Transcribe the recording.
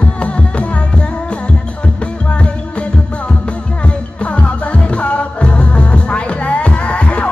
อยากเจอแต่ทนไม่ไหวเลยต้องบอกหัวใจขอเบอร์ขอเบอร์ ไปแล้ว